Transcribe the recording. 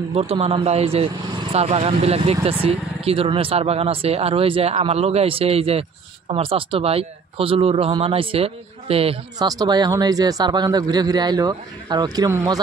বর্তমান আমরা এই যে চার বাগান বিলাক দেখতেছি, কি ধরনের চার বাগান আছে। আর ওই যে আমার লগে আইছে এই যে আমার চাচাতো ভাই ফজলুর রহমান আইছে। তে চাচাতো ভাই এখন এই যে চার বাগানটা ঘুরে ফিরে আইলো, আর কিরম মজা।